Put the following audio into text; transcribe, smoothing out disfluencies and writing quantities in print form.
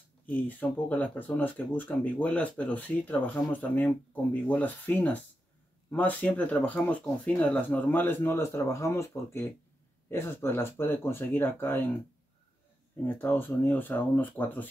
Y son pocas las personas que buscan vihuelas, pero sí trabajamos también con vihuelas finas. Más siempre trabajamos con finas, las normales no las trabajamos porque esas pues las puede conseguir acá en Estados Unidos a unos 400.